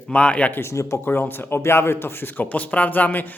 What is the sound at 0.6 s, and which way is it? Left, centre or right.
Speech, left.